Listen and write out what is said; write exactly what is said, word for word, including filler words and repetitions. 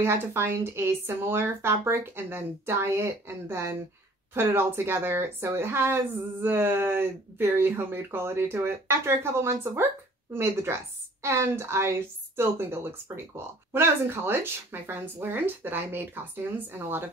We had to find a similar fabric and then dye it and then put it all together. So it has a very homemade quality to it. After a couple months of work, we made the dress, and I still think it looks pretty cool. When I was in college, my friends learned that I made costumes and a lot of